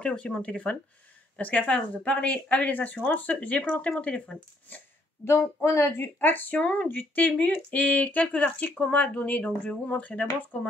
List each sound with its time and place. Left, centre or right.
0.0 s speech: centre
5.2 s speech: left
6.1 s speech: left